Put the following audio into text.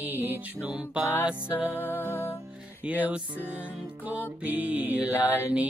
Nici nu-mi pasă, eu sunt copil al.